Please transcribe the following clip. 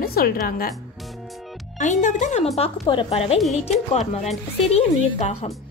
சொல்கிறாங்க. ஐந்தாவதாக நம்ம பார்க்க போகிற பறவை லிட்டில் கார்மரண்ட், சிறிய நீர்க்காகம்.